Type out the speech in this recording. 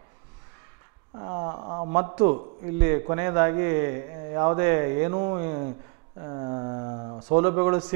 ಮತ್ತು ಇಲ್ಲಿ ಕೊನೆಯದಾಗಿ ಯಾವುದೇ ಏನೂ ಸೌಲಭ್ಯಗಳು.